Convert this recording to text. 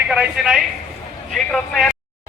करायची नाही. जीतरत्न.